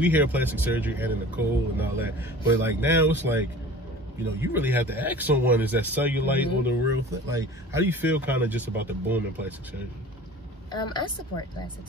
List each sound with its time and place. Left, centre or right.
0.0 s speech: centre
10.7 s a woman's voice: centre